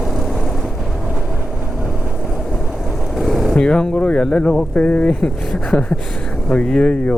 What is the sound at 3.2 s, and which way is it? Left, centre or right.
Vehicle, centre.